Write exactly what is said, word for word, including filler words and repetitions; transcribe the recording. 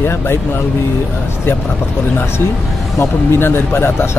Ya, baik melalui uh, setiap rapat koordinasi maupun pembinaan daripada atasan.